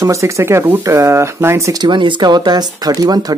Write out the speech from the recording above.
Number 6 है क्या root 961, इसका होता है 31।